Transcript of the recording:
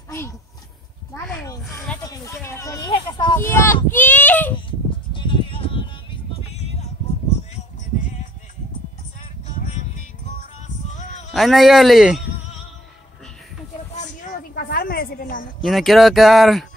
Ay, dale. Espérate que me quiero ver. Te dije que estaba ¿Y aquí? Ay, Nayeli. No quiero quedar viudo sin casarme, decir Fernando. Yo no quiero quedar.